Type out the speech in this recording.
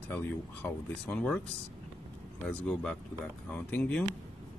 Tell you how this one works. Let's go back to the accounting view.